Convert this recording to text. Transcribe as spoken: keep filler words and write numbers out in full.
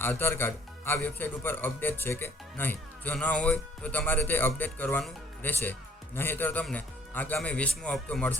આધાર card આ website ઉપર update છે કે નહીં. જો ન હોય તો તમારે તે અપડેટ કરવાનું રહેશે, નહીંતર તમને આગામી વીસમો હપ્તો મળશે.